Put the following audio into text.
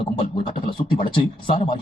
கும்பல் ஒரு கட்டத்துல சுத்தி வளைச்சு சாரமாரி.